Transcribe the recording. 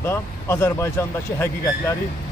Azərbaycandakı həqiqətləri.